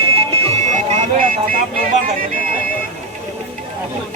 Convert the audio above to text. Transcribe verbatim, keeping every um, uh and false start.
आलोय आता आता आपल्याला बांधायचं.